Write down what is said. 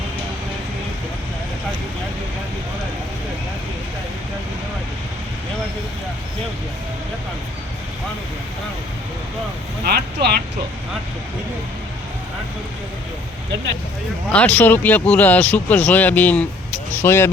81, 82, 83, 84, 85, 87, 88, 89, 89 રૂપિયા, 90 રૂપિયા, 91, 92 રૂપિયા, 93, 94. 800, 800. 800, 800 રૂપિયા. 800 રૂપિયા પૂરા super soybean. Soybean.